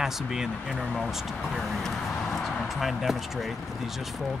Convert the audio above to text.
Has to be in the innermost area. So I'm going to try and demonstrate that these just fold.